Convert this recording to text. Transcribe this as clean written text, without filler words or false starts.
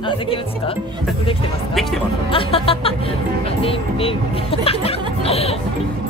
あ、できますか？できてますか？できてます。リンリン。